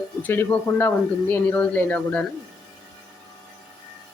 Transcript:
చెడిపోకుండా ఉంటుంది ఎన్ని రోజులైనా కూడాను.